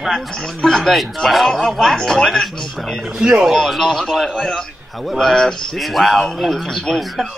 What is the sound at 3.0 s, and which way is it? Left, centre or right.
Speech, centre.